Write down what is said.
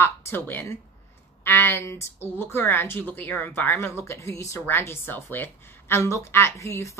Up to win. And look around you, look at your environment, look at who you surround yourself with, and look at who you